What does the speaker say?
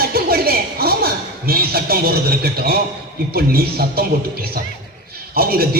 சட்டம் போடுவேன். ஆமா. நீ சட்டம் போடுறது இருக்கட்டும், இப்ப நீ சத்தம் போட்டு பேசாத. அவங்க.